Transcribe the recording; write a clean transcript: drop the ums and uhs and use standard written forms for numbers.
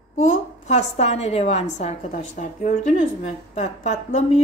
Bu pastane revanisi arkadaşlar. Gördünüz mü? Bak patlamıyor.